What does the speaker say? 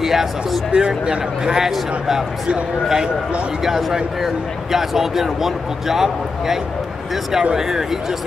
He has a spirit and a passion about himself, okay? You guys right there, you guys all did a wonderful job, okay? This guy right here, he just